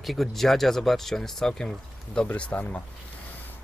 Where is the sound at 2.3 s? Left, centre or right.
Left.